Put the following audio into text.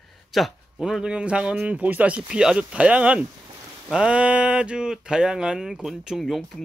자, 오늘 동영상은 보시다시피 아주 다양한 곤충 용품.